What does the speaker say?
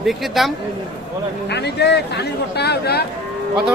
বিক্রির দাম কত?